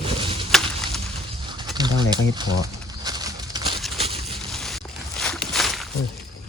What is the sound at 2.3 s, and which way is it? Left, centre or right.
Speech, centre.